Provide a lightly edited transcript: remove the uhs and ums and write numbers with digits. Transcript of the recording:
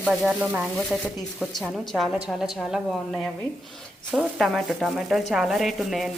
బజార్లో మ్యాంగోస్ అయితే తీసుకొచ్చాను. చాలా చాలా చాలా బాగున్నాయి అవి. సో టమాటోలు చాలా రేటు ఉన్నాయండి.